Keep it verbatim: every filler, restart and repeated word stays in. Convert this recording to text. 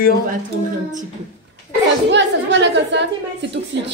On va attendre un petit peu. Ça se voit, ça se voit là comme ça, c'est toxique.